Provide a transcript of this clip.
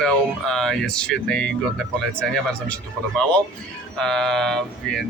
Muzeum jest świetne i godne polecenia, bardzo mi się tu podobało, więc.